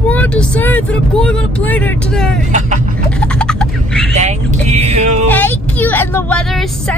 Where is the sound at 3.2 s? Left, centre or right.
Centre.